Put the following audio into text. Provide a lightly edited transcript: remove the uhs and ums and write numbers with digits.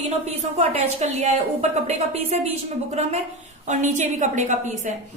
तीनों पीसों को अटैच कर लिया है। ऊपर कपड़े का पीस है, बीच में बुकरम है और नीचे भी कपड़े का पीस है।